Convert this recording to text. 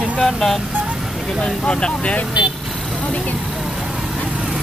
Konon, iki main produk dewek. Oh, bikin.